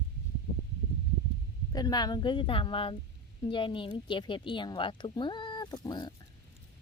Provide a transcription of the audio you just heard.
เพื่อนบ้านมันก็จะถามว่ายายนี่มันเก็บเห็ดอีหยังวะทุกมื้อทุกมื้อ